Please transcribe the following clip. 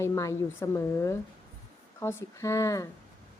หม่ๆอยู่เสมอ ข้อ 15